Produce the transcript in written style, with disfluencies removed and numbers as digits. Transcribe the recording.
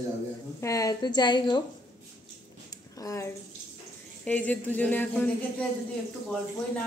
হ্যাঁ, তো যাই হোক, আর এই যে দুজনে এখন খেতে যদি একটু গল্পই না।